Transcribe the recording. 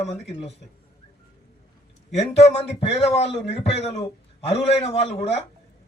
మందికి ఇల్లు వస్తాయి. ఎంతో మంది పేదవాళ్ళు, నిరుపేదలు, అర్హులైన వాళ్ళు కూడా.